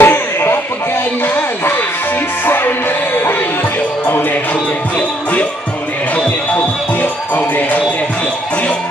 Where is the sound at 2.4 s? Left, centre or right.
Left.